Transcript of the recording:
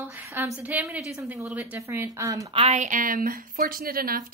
So today I'm going to do something a little bit different. I am fortunate enough